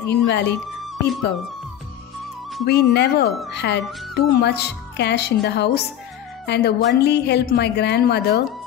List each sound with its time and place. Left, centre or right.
0.1 s speech: left
2.6 s speech: left